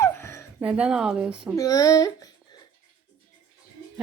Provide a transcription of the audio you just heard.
Neden ağlıyorsun?